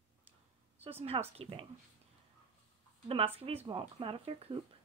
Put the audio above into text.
So some housekeeping. The Muscovies won't come out of their coop.